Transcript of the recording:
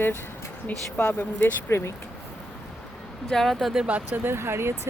নিষ্পাপ এবং দেশপ্রেমিক যারা তাদের বাচ্চাদের হারিয়েছে।